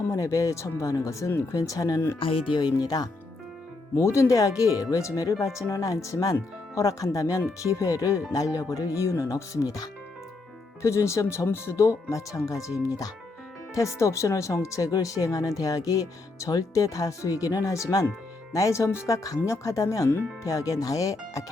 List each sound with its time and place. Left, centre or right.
0.1 s speech: left
2.6 s speech: left
3.9 s speech: left
9.3 s speech: left
10.8 s speech: left
12.5 s speech: left
13.7 s speech: left